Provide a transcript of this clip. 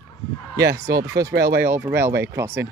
Yeah, so the first railway over railway crossing.